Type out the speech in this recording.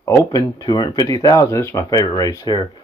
Open, 250,000. This is my favorite race here.